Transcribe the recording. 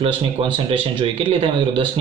પ્લસની concentration જોઈએ. કેટલી થાય મિત્રો? 10ની